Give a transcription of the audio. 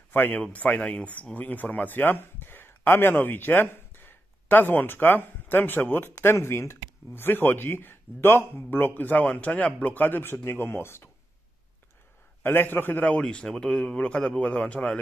Fajnie, fajna informacja. A mianowicie ta złączka, ten przewód, ten gwint wychodzi do załączania blokady przedniego mostu. Elektrohydraulicznej, bo to blokada była załączana